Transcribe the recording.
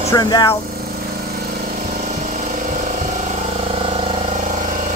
Trimmed out.